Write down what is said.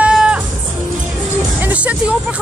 In de City Hopper.